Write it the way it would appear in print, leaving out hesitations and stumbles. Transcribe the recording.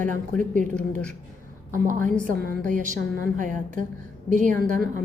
Melankolik bir durumdur. Ama aynı zamanda yaşanılan hayatı bir yandan.